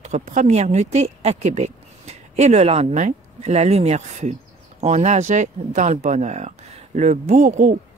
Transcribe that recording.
Première nuitée à Québec. Et le lendemain, la lumière fut. On nageait dans le bonheur. Le bourreau.